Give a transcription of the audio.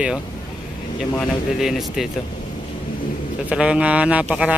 Oh, yung mga naglilinis dito. So talagang napakarami.